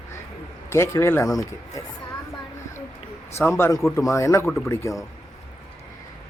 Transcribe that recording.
கேட்கவே இல்லை அண்ணனுக்கு. சாம்பாரும் கூட்டுமா? என்ன கூட்டு பிடிக்கும்?